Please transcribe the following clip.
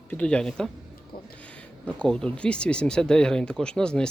Підодяльник, так? Ковдру. На ковдру. 289 гривень. Також на знижці.